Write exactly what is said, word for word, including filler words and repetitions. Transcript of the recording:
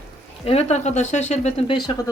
Evet arkadaşlar, şerbetin beş dakikada.